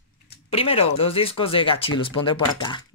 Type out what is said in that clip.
Primero, los discos de Gachi los pondré por acá.